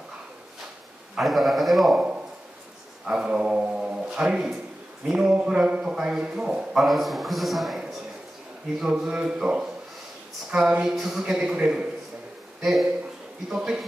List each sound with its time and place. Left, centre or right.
1.2 s a man's voice: centre
2.0 s a sound: centre
3.1 s a man's voice: centre
6.8 s a man's voice: centre
12.6 s a man's voice: centre